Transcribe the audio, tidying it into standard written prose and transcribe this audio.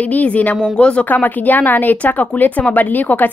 Usaidizi na mwongozo kama kijana anayetaka kuleta mabadiliko.